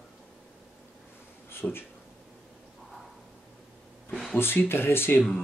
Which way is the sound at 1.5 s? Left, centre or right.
Left.